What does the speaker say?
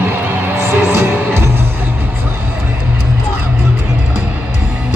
She said,